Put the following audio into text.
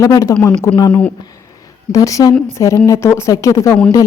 నిలబెడదామనుకున్నాను. దర్శన్ శరణ్యతో సఖ్యతగా ఉండే.